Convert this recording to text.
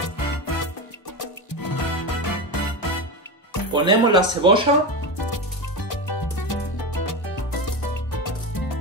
Ponemos la cebolla.